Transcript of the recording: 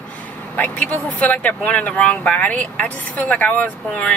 Like people who feel like they're born in the wrong body, I just feel like I was born